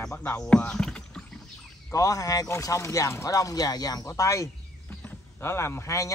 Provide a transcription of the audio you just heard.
Bắt đầu có hai con sông Vàm Cỏ Đông và Vàm Cỏ Tây, đó là hai.